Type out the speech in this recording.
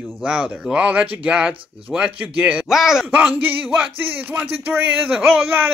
Louder. So all that you got is what you get. Louder. Funky, what is 1, 2, 3 is a whole lot.